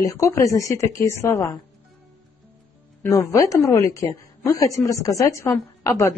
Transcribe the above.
Легко произносить такие слова. Но в этом ролике мы хотим рассказать вам об